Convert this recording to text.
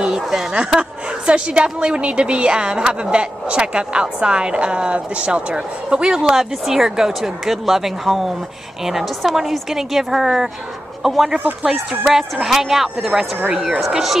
And so she definitely would need to be have a vet checkup outside of the shelter. But we would love to see her go to a good, loving home, and just someone who's going to give her a wonderful place to rest and hang out for the rest of her years, because she